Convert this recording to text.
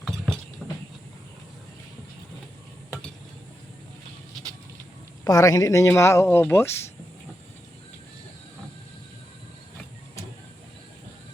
Parang hindi na niya mauubos.